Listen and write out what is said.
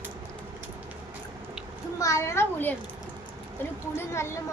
ഇത് മരണ പുളിയാണ്. ഒരു പുളി നല്ല.